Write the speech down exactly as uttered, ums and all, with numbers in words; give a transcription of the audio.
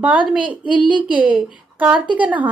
बाद में इल्ली के कार्तिक नहा।